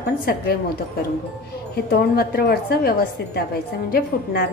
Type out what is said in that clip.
आपण सगळे मोदक करून घेऊ. हे तोंड मात्र वरचं व्यवस्थित दाबायचं म्हणजे फुटणार.